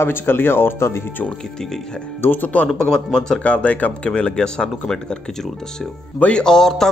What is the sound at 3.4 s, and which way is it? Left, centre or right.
A man's voice, left.